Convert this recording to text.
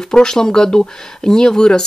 В прошлом году не вырос.